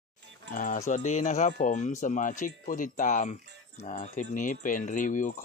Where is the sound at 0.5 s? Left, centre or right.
Left.